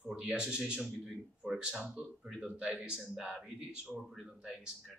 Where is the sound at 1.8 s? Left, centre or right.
Centre.